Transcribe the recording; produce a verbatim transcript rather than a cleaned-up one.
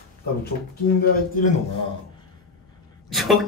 多分直近で空いてるのが直。